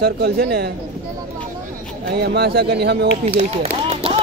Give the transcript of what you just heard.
Circle છે ને, અહીંયા મહાસાગરની સામે ઓફિસ છે.